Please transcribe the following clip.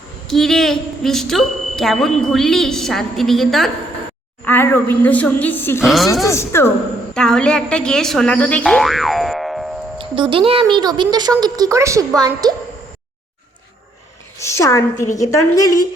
কি রে মিষ্টু, কেমন ঘুরলি শান্তিনিকেতন? আর রবীন্দ্রসঙ্গীত শিখে এসেছিস তো? তাহলে একটা গেয়ে শোনা তো দেখি। দুদিনে আমি রবীন্দ্রসঙ্গীত কি করে শিখবো আন্টি? শান্তিনিকেতন গেলি।